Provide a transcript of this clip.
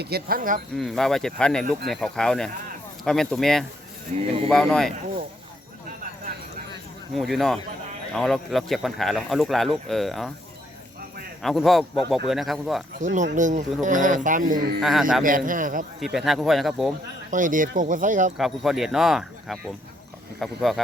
7,000ครับ ว่าไว้7,000เนี่ยลูกเนี่ยขาวๆเนี่ยว่าแม่นตัวแม่เป็นผู้บ่าวน้อย โอ้ งูอยู่เนาะเอาเราเกียกฟันขาเราเอาลูกหลานลูกเออเอาคุณพ่อบอกเบอร์นะครับคุณพ่อ 061 061 531 5531 485ครับ 485คุณพ่อยังครับผม ห้อยเดชโคกกระไซครับ ครับคุณพ่อเดชเนาะครับผมขอบคุณครับคุณพ่อครับ